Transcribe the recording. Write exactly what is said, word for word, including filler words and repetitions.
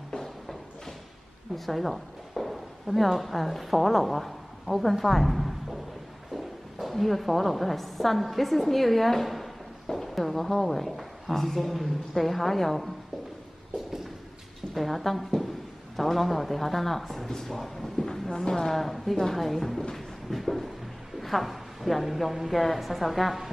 熱水爐，咁有誒、呃、火爐啊，open fire。呢個火爐都係新，this is new 嘅。有個 hallway 嚇，地下有地下燈，走廊有地下燈啦。咁啊，呢個係客人用嘅洗手間。